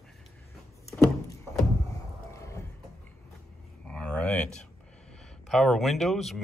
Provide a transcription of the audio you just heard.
All right. Power windows,